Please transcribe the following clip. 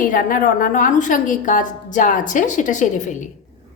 এই রান্নার অন্যান্য আনুষঙ্গিক কাজ যা আছে সেটা সেরে ফেলি।